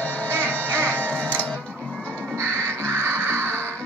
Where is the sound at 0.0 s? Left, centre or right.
Left.